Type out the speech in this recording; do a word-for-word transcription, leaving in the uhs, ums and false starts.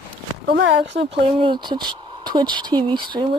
Am I actually playing with a Twitch, Twitch T V streamer?